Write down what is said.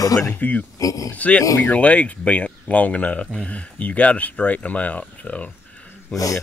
But if you sit with your legs bent long enough, you got to straighten them out. So when you